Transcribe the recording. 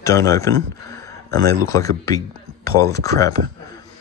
Don't open, and they look like a big pile of crap.